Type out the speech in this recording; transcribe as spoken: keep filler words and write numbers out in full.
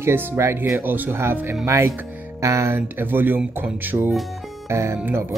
Right here also have a mic and a volume control um, knob.